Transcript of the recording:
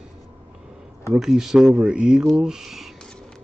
Rookie silver Eagles.